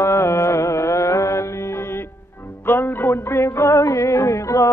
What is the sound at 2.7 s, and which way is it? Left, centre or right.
Music, left.